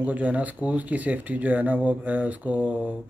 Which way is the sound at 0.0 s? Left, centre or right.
Right.